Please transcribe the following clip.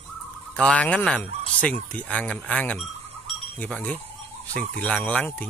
Kelangenan sing diangen-angen. Nggih, Pak, nggih. Sing dilanglang di.